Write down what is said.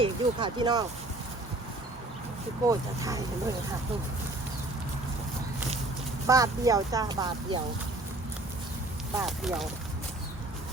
อยู่ค่ะพี่น้อง พี่โก้จะถ่ายให้เบิ่งค่ะ บาทเดียวจ้าบาทเดียว บาทเดียว